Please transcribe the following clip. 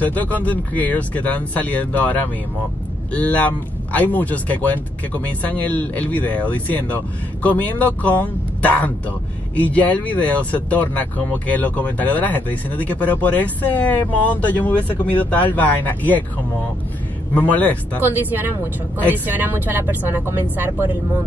Estos content creators que están saliendo ahora mismo, hay muchos que comienzan el video diciendo "comiendo con tanto", y ya el video se torna como que los comentarios de la gente diciendo de que "pero por ese monto yo me hubiese comido tal vaina", y es como, me molesta. Condiciona mucho a la persona comenzar por el monto.